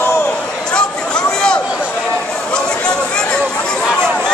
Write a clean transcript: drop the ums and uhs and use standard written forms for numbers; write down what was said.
Choke it, hurry up. Only got a minute.